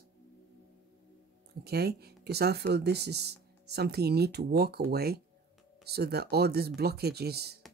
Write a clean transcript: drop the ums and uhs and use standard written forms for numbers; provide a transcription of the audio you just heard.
Okay, because I feel this is something you need to walk away so that all these blockages.